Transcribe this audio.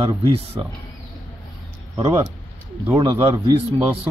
2020, बरोबर, 2020 पासून.